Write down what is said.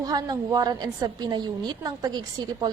Ng Warrant and Subpoena Unit ng Taguig City Police.